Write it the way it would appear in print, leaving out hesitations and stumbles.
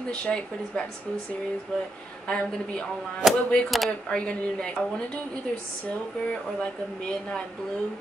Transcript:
The shape for this back to school series, but I am going to be online. What wig color are you going to do next? I want to do either silver or like a midnight blue.